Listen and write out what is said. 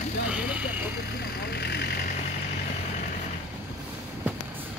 Bir daha gelirken babasına mal.